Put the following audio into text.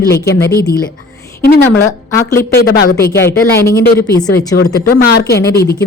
എന്ന രീതിയിൽ. ഇനി നമ്മൾ ആ ക്ലിപ്പ് ചെയ്ത ഭാഗത്തേക്കായിട്ട് ലൈനിങ്ങിന്റെ ഒരു പീസ് വെച്ച് കൊടുത്തിട്ട് മാർക്ക് ചെയ്യുന്ന രീതിക്ക്.